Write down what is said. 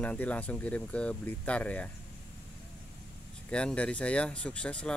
Nanti langsung kirim ke Blitar ya. Sekian dari saya, sukses selalu.